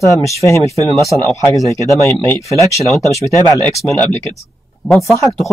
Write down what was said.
مش فاهم الفيلم مثلا أو حاجة زي كده، ما يقفلكش لو انت مش متابع ال X-Men قبل كده. بنصحك تخش.